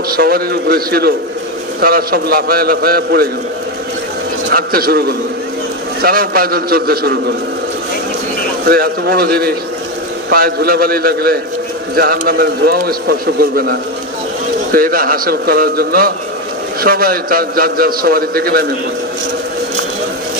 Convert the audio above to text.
সওয়ারির উপরে ছিল তারা সব লাফায় লাফায় পড়ে গেল, হাঁটতে শুরু করলো, তারাও পায়দল চলতে শুরু করলো। এত বড় জিনিস, পায়ে ধুলাবালি লাগলে জাহান্নামের ধোঁয়াও স্পর্শ করবে না। তো এটা হাসিল করার জন্য সবাই তার যার যার সওয়ারি থেকে নেমে পড়ল।